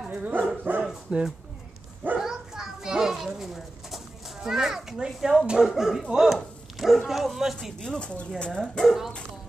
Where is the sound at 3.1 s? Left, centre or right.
Centre.